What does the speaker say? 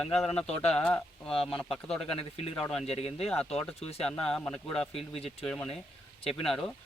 గంగాధరన్న తోట మన పక్క తోటకు అనేది ఫీల్డ్కి రావడం అని జరిగింది. ఆ తోట చూసి అన్న మనకు కూడా ఫీల్డ్ విజిట్ చేయమని చెప్పినారు.